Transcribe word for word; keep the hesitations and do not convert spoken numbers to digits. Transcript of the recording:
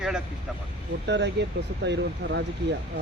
ಹೇಳಕ್ಕೆ ಇಷ್ಟಪಡ್ತೀನಿ. ಒಟ್ಟಾರೆಯಾಗಿ ಪ್ರಸ್ತುತ ಇರುವಂತಹ ರಾಜಕೀಯ.